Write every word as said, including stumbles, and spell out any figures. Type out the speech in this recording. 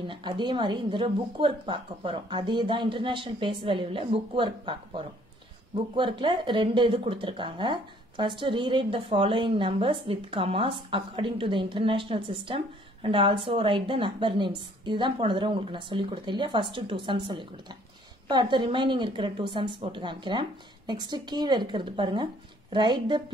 அதே மாதிரி இந்த தடவை புக் ஒர்க் பார்க்க போகிறோம். அதே தான் இன்டர்நேஷ்னல் பேஸ் வேல்யூவில் புக் ஒர்க் பார்க்க போகிறோம். புக் ஒர்க்கில் ரெண்டு இது கொடுத்துருக்காங்க. First rewrite the following numbers with commas according to the international system and also write the number names. இதுதான் போன தடவை உங்களுக்கு நான் சொல்லி கொடுத்தேன் இல்லையா? First two sums சொல்லி கொடுத்தேன். இப்போ அடுத்த ரிமைனிங் இருக்கிற டூ சம்ஸ் போட்டு காமிக்கிறேன். நெக்ஸ்ட் கீழே இருக்கிறது பாருங்க, ரைட் the.